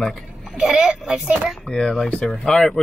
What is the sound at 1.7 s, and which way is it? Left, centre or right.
Speech, centre.